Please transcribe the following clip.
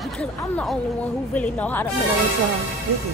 Because I'm the only one who really know how to make it. This is.